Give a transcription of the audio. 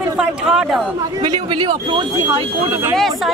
Will fight harder. Will you approach the High Court? Yes, I